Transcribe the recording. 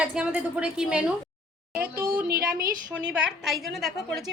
আজকে আমাদের দুপুরে কি মেনু? যেহেতু নিরামিষ শনিবার, তাই জন্য দেখো করেছি।